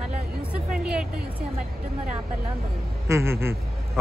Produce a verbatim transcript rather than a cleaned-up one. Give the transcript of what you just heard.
നല്ല user friendly ആയിട്ട് use ചെയ്യാൻ പറ്റുന്ന ഒരു ആപ്പെല്ലാം തോന്നുന്നു. ഉം, ഉം, ഉം.